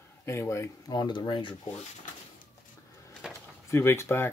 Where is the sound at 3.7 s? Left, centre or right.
Left.